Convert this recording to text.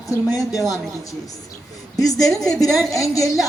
Arttırmaya devam edeceğiz. Bizlerin de birer engelli.